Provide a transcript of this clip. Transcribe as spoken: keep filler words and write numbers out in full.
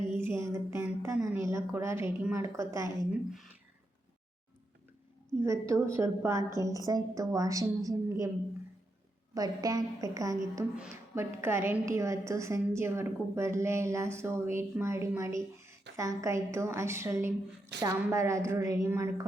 Easy ಆಗುತ್ತೆ ಅಂತ ನಾನೆಲ್ಲ ಕೂಡ ರೆಡಿ ಮಾಡ್ಕೋತಾ ಇದ್ದೀನಿ. ಇವತ್ತು ಸ್ವಲ್ಪ ಕೆಲಸ ಇತ್ತು, ವಾಷಿಂಗ್ ಮಿಷಿನ್ಗೆ ಬಟ್ಟೆ ಹಾಕಬೇಕಾಗಿತ್ತು. ಬಟ್ ಕರೆಂಟ್ ಇವತ್ತು ಸಂಜೆವರೆಗೂ ಬರಲೇ ಇಲ್ಲ. ಸೊ ವೇಟ್ ಮಾಡಿ ಮಾಡಿ ಸಾಕಾಯಿತು. ಅಷ್ಟರಲ್ಲಿ ಸಾಂಬಾರಾದರೂ ರೆಡಿ ಮಾಡ್ಕೊ.